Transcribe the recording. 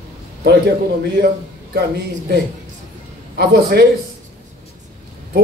Para que a economia caminhe bem. A vocês,